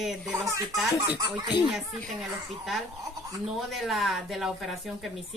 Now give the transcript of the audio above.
Del hospital, hoy tenía cita en el hospital, no de la operación que me hicieron.